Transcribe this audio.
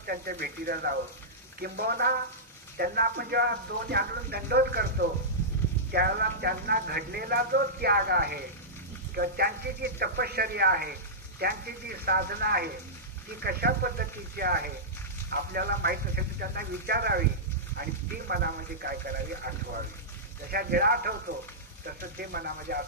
त्यांच्या भेटीला जावं. किंबहुना त्यांना आपण जेव्हा दोन्ही हात दंडवत करतो, त्याला त्यांना घडलेला जो त्याग आहे किंवा त्यांची जी तपश्चर्या आहे, त्यांची जी साधना आहे, ती कशा पद्धतीची आहे आपल्याला माहीत असेल तर त्यांना विचारावी आणि ती मनामध्ये काय करावी, आठवावी. जशा निळा आठवतो तसं ते मनामध्ये.